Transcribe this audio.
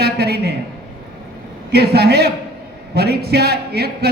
કરીને કે સાહેબ, પરીક્ષા 1.